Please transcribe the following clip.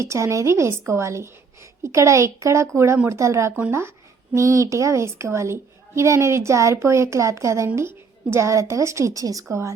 Stitch అనేది వేసుకోవాలి. ఇక్కడ ఎక్కడ కూడా ముడతలు రాకుండా నీట్గా వేసుకోవాలి. ఇది అనేది జారిపోయే క్లాత్ కదండి, జాగ్రత్తగా స్టిచ్ చేసుకోవాలి.